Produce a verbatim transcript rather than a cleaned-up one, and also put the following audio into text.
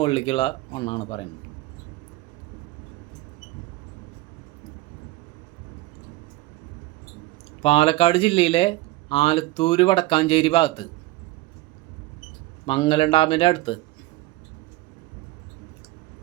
മുകളിലേക്കുള്ള മണ്ണാണ് പറയുന്നത്. പാലക്കാട് ജില്ലയിലെ ആലത്തൂർ വടക്കാഞ്ചേരി ഭാഗത്ത് മംഗലം ഡാമിന്റെ അടുത്ത്.